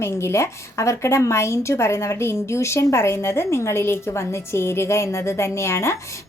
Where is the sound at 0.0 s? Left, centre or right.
Left.